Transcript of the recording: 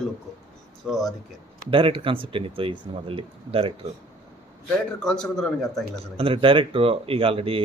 Look. So ಅದಕ್ಕೆ. Director concept ಏನಿತ್ತು ಈ ಸಿನಿಮಾದಲ್ಲಿ ಡೈರೆಕ್ಟ್ರು? ಡೈರೆಕ್ಟರ್ ಕಾನ್ಸೆಪ್ಟ್ ಅಂದ್ರೆ ನನಗೆ ಅರ್ಥ ಆಗಿಲ್ಲ ಸರ್. ಅಂದರೆ ಡೈರೆಕ್ಟ್ರು ಈಗ ಆಲ್ರೆಡಿ.